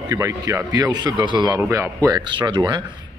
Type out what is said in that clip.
आपकी बाइक की आती है उससे 10,000 रुपये आपको एक्स्ट्रा जो है।